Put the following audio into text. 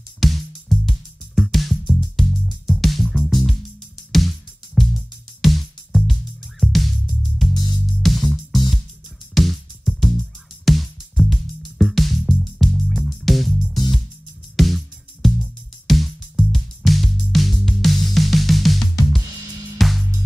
(no speech)